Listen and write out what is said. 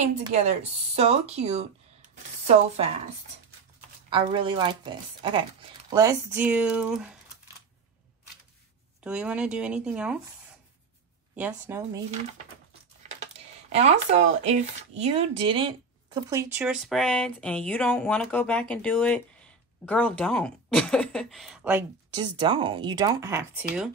Came together so cute, so fast. I really like this. Okay, let's do we want to do anything else? Yes, no, maybe. And also, if you didn't complete your spreads and you don't want to go back and do it, girl, don't. Like, just don't. You don't have to.